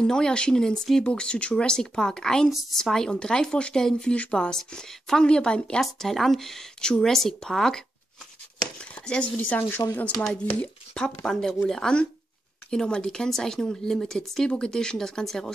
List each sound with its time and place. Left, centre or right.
0.0 s speech: centre
5.8 s speech: centre
8.9 s a sound: left
9.6 s speech: left
10.4 s speech: left
11.0 s speech: centre